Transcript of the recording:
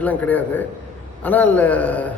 கிடையாது. ஆனால்.